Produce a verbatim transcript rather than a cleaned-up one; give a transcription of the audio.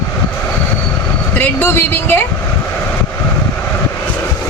Thread వీవింగే.